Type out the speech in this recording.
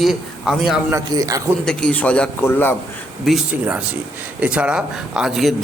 আমি আপনাকে এখন থেকেই সজাগ করলাম বৃশ্চিক রাশি। এছাড়া আজকের।